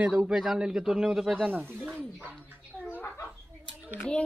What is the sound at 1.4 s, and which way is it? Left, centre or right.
Speech, right.